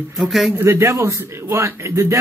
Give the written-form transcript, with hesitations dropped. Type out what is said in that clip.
Okay. The devil